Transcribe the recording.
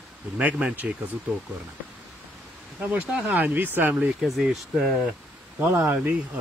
hogy megmentsék az utókornak. Na most ahány visszaemlékezést találni.